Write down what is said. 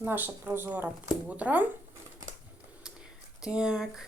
Наша прозора пудра. Так.